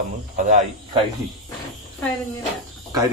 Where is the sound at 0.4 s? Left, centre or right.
Right.